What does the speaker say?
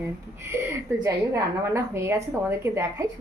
আর কি। তো যাই হোক, রান্নাবান্না হয়ে গেছে, তোমাদেরকে দেখাই।